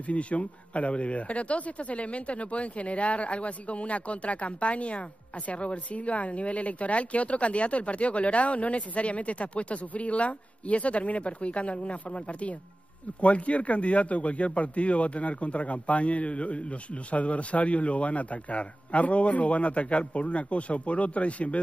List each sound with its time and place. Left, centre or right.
0.1 s speech: left